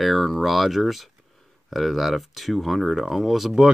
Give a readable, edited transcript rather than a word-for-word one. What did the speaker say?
Aaron Rodgers. That is out of 200. Almost a book.